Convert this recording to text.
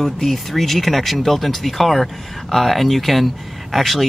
The 3G connection built into the car, and you can actually